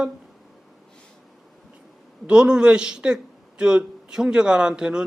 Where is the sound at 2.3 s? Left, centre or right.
Centre.